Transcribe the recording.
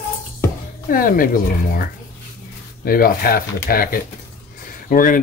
Maybe a little more. Maybe about half of the packet. And we're going to